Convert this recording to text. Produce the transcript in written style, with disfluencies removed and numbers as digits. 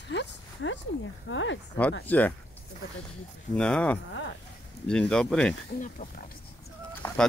Chodź, chodź, nie chodź. Chodźcie. No. Dzień dobry. No popatrzcie.